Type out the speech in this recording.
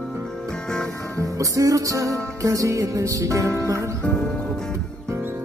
버스로 차까지 있는 시계만 보고.